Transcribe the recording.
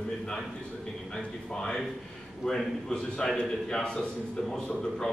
Mid-90s, I think in 95, when it was decided that IIASA, since the most of the